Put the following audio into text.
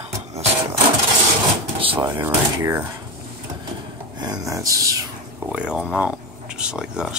That's gonna slide in right here, and that's the way it'll mount, just like this.